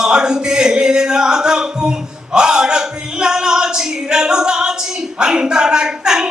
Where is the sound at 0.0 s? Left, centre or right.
Centre.